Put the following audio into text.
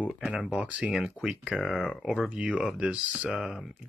An unboxing and quick overview of this.